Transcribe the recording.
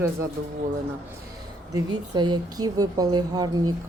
Задоволена. Дивіться, які випали гарні.